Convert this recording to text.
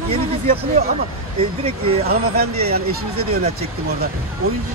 Yeni dizi yapılıyor ama direkt hanımefendiye, yani eşinize de yöneltecektim orada. Oyuncu.